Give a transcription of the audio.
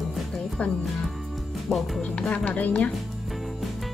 Cái phần bột của chúng ta vào đây nhé.